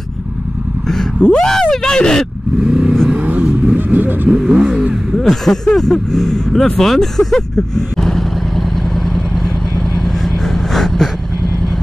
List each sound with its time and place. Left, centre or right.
1.2 s speech: centre
2.6 s vehicle: centre
3.2 s vehicle: right
4.3 s vehicle: centre
5.1 s vehicle: centre